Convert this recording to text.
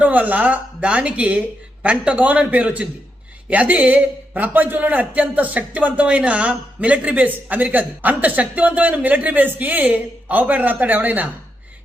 వల్ల దానికి పెంటగాన్ అని పేరు వచ్చింది. అది ప్రపంచంలోనే అత్యంత శక్తివంతమైన మిలిటరీ బేస్ అమెరికాది. అంత శక్తివంతమైన మిలిటరీ బేస్ కి ఆవుపేట రాస్తాడు ఎవడైనా?